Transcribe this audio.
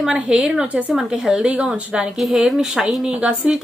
మన హెయిర్ ని వచ్చేసి మనకి హెల్దీగా ఉంచడానికి, హెయిర్ ని షైనీగా సిల్కీ.